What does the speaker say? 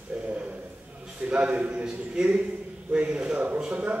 Φυλάδιο, κυρίες και κύριοι, που έγινε τώρα πρόσφατα.